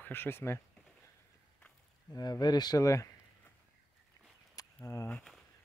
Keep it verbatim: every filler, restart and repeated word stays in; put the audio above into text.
Щось ми е, вирішили е,